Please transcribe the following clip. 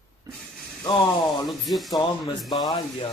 No, lo zio Tom sbaglia.